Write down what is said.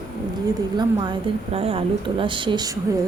গিয়ে দেখলাম মায়েদের প্রায় আলু তোলা শেষ হয়ে।